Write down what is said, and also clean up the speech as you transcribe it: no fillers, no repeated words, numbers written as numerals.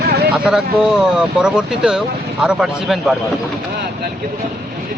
আশা রাখবো পরবর্তীতেও আরও পার্টিসিপেন্ট বাড়বে।